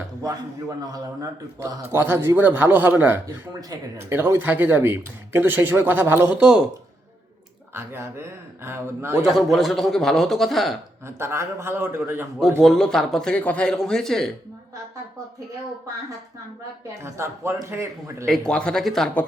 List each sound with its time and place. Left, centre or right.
0.8 s a man's voice: right
1.8 s speech: right
7.8 s speech: right
9.2 s speech: centre
11.0 s speech: right
12.6 s speech: centre
13.3 s a man's voice: centre
17.0 s speech: right
18.3 s a man's voice: centre